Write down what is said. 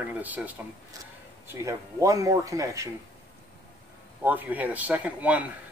Into the system, so you have one more connection, or if you had a second one